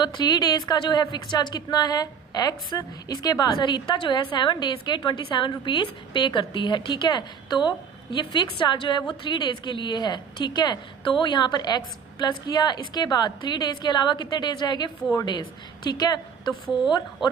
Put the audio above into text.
तो 3 डेज़ का जो है फिक्स चार्ज कितना है, एक्स। इसके बाद सरिता जो है 7 डेज़ के 27 रुपीज़ पे करती है, ठीक है। तो ये फिक्स चार्ज जो है वो 3 डेज़ के लिए है, ठीक है। तो यहाँ पर एक्स प्लस किया, इसके बाद 3 डेज़ के अलावा कितने डेज़ रहेंगे, 4 डेज़, ठीक है। तो 4 और